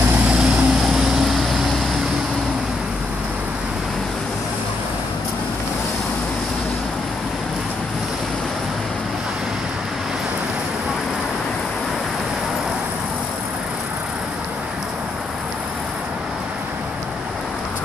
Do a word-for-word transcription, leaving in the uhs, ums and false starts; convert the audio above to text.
(no speech)